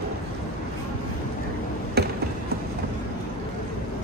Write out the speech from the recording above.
(no speech)